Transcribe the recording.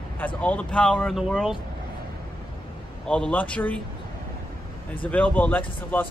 Has all the power in the world, all the luxury, and is available at Lexus of Las